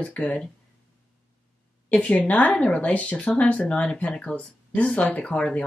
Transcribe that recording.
Is good. If you're not in a relationship, sometimes the Nine of Pentacles, this is like the card of the